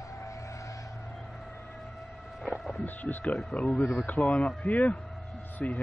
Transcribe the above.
Let's just go for a little bit of a climb up here, see